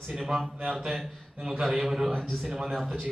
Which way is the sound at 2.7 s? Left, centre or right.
Centre.